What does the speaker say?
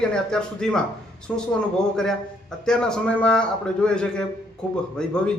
અને અત્યાર સુધીમાં શું શું અનુભવો કર્યા? અત્યારના સમયમાં આપણે જોઈએ છે કે ખૂબ વૈભવી.